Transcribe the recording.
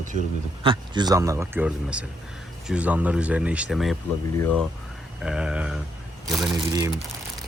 Atıyorum dedim. Heh, cüzdanlar bak, gördüm mesela. Cüzdanlar üzerine işleme yapılabiliyor. Ya da ne bileyim.